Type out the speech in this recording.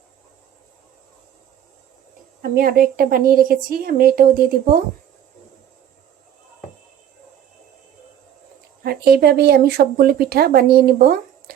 আমি আরও একটা বানিয়ে রেখেছি, আমি এটাও দিয়ে দিব। আর এইভাবেই আমি সবগুলো পিঠা বানিয়ে নিব।